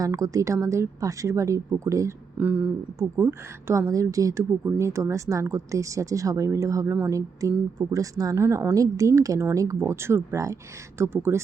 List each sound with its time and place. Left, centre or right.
0.0 s speech: right
2.4 s speech: right
3.2 s speech: right
3.8 s a woman's voice: right
9.8 s speech: right